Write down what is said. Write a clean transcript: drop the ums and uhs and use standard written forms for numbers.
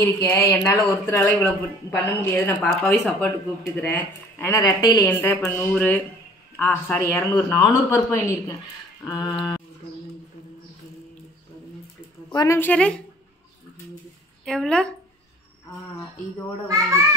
இருக்கேன். என்னால் ஒருத்தரால இவ்வளோ பண்ண முடியாது. நான் பாப்பாவே சப்போர்ட்டு கூப்பிட்டுக்கிறேன். ஏன்னா ரெட்டையில் என்ற இப்போ 100, சாரி 200, 400 பருப்பும் எண்ணியிருக்கேன். 15, 16, 17, 18. ஒரு நிமிஷம் இரு. எவ்வளோ? இதோட வந்துட்டு.